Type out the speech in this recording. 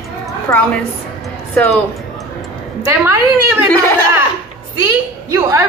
Promise. So, Damn, I didn't even know that. See? You are.